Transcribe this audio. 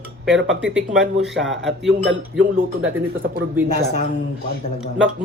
Pero pag titikman mo siya at yung luto natin dito sa probinsya, Lasang kuan talaga.